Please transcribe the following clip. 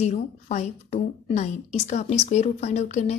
0529। इसका आपने square root find out करना है।